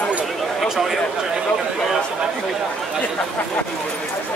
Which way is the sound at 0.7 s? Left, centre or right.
Centre.